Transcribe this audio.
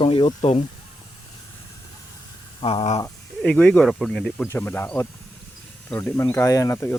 Itong iutong, igo-igo ra pud nga di pud siya madaot. Pero di man kaya nato.